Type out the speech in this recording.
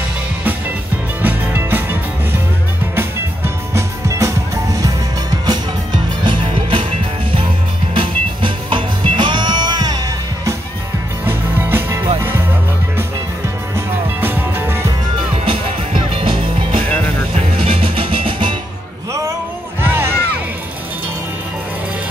What? I love Kenny Brothers Pizza. They add entertainment.